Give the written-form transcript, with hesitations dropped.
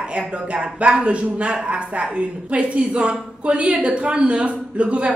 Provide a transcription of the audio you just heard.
Erdogan, barre le journal à sa une, précisant qu'au lieu de 39, le gouvernement